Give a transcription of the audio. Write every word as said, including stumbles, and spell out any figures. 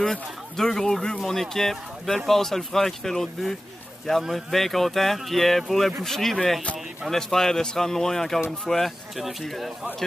Deux gros buts pour mon équipe. Belle passe à le frère qui fait l'autre but. Regarde, moi, bien content. Puis euh, pour la boucherie, ben, on espère de se rendre loin encore une fois. Que des victoires. Que